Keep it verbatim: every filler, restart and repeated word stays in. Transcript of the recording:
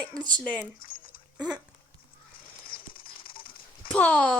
Çileğin. Pa.